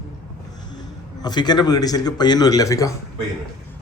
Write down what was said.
അഫീഖന്റെ വീട് ശരിക്കും പയ്യന്നൂരില്ലേ അഫീക്ക?